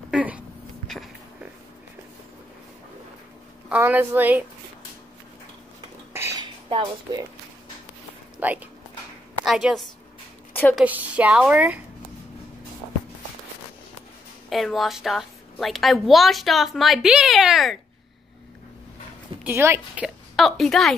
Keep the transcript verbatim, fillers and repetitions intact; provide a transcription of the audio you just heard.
Honestly, that was weird. Like, I just took a shower and washed off, like, I washed off my beard! Did you like, oh, you guys.